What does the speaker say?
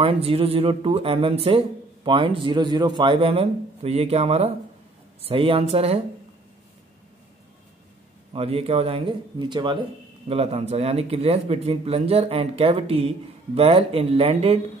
0.002 mm से 0.005 mm, तो ये क्या हमारा सही आंसर है। और ये क्या हो जाएंगे नीचे वाले गलत आंसर, यानी clearance between plunger and cavity well in landed।